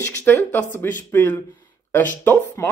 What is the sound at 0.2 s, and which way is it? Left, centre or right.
Speech, left.